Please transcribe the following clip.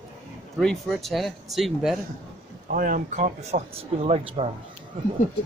Three for a tenner, it's even better. I am can't be fucked with a legs band.